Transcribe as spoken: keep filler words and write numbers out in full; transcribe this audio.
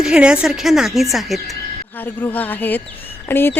घेण्यासारख्या नाहीच आहेत. आहारगृह आहेत आणि इथे.